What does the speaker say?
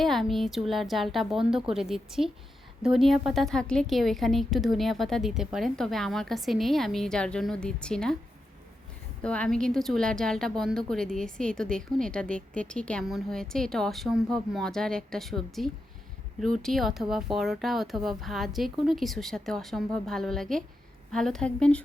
আমি চুলার জালটা বন্ধ করে দিচ্ছি। ধনিয়া পাতা থাকলে কেউ এখানে একটু ধনিয়া পাতা দিতে পারেন, তবে আমার কাছে নেই, আমি যার জন্য দিচ্ছি না। তো আমি কিন্তু চুলার জালটা বন্ধ করে দিয়েছি। এই তো দেখুন, এটা দেখতে ঠিক এমন হয়েছে। এটা অসম্ভব মজার একটা সবজি। রুটি অথবা পরোটা অথবা ভাত, যে কোনো কিছুর সাথে অসম্ভব ভালো লাগে। ভালো থাকবেন।